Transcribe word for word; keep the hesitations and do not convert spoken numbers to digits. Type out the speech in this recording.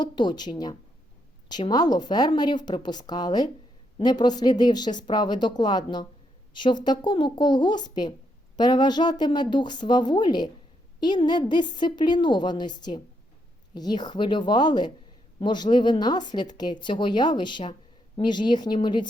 Оточення. Чимало фермерів припускали, не прослідивши справи докладно, що в такому колгоспі переважатиме дух сваволі і недисциплінованості. Їх хвилювали можливі наслідки цього явища між їхніми людськими.